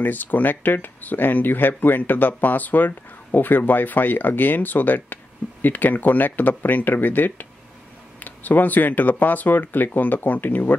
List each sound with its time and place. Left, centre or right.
0.0 s speech: left